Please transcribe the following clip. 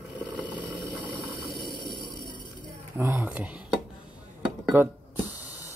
Okay. Good.